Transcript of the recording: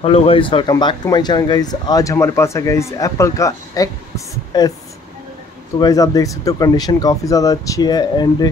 Hello guys, welcome back to my channel. Guys आज हमारे पास है गाइस एप्पल का XS। तो गाइस आप देख सकते हो कंडीशन काफ़ी ज़्यादा अच्छी है एंड।